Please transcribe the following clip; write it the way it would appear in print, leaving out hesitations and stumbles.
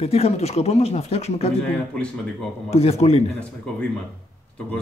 Πετύχαμε το σκοπό μας να φτιάξουμε κάτι είναι ένα πολύ σημαντικό κομμάτι, που διευκολύνει. Ένα σημαντικό βήμα στον κόσμο.